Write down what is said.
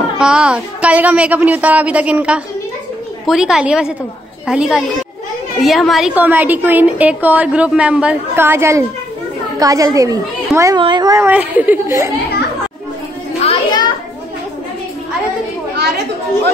हाँ, कल का मेकअप नहीं उतारा अभी तक इनका। पूरी काली है वैसे तो, पहली काली। ये हमारी कॉमेडी क्वीन, एक और ग्रुप मेंबर काजल, काजल देवी। मोए मोए मोए मोए। अरे।